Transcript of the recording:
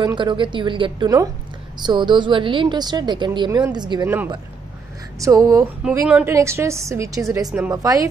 Join karoge to you will get to know. So those who are really interested, they can DM me on this given number. So moving on to next dress, which is dress number 5.